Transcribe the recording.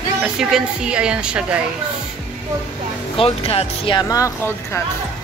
As you can see, ayan siya, guys. Cold cuts, yeah, mga cold cuts.